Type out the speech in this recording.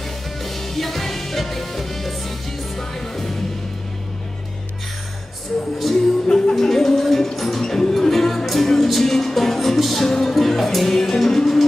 E a pele preta e branca se desvai no Surgiu no olho um gato de pó, o chão veio.